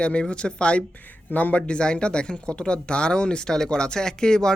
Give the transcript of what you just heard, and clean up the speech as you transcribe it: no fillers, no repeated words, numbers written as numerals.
Maybe হচ্ছে 5 number ডিজাইনটা দেখেন কতটা দারুণ স্টাইলে করা আছে, একেবারে।